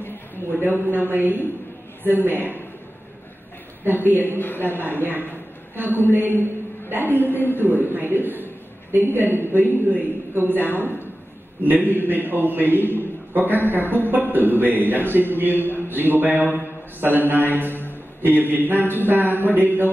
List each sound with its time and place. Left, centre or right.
0.5 s a sound: right
2.0 s a man's voice: right
3.8 s a man's voice: right
4.4 s a woman's voice: left
5.0 s a man's voice: right
7.2 s a woman's voice: left
7.5 s a man's voice: right
15.9 s a sound: right
18.2 s a man's voice: right